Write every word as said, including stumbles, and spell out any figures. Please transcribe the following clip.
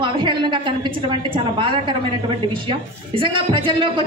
అవహేళనగా కనిపించడం అంటే చాలా బాధాకరమైనటువంటి విషయం. నిజంగా ప్రజల్లోకి.